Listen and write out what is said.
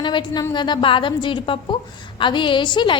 నానబెట్టినాం కదా బాదం జీడిపప్పు, అవి వేసి.